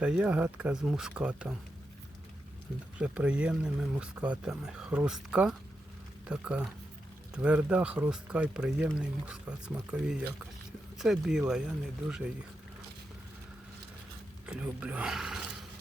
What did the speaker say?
Ягодка з мускатом. Дуже приємними мускатами. Хрустка така, тверда, хрустка і приємний мускат, смакові якості. Це біла, я не дуже їх люблю.